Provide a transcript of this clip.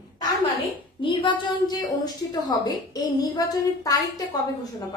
তার মানে নির্বাচন যে অনুষ্ঠিত হবে, এই নির্বাচনের তারিখটা কবে ঘোষণা করা?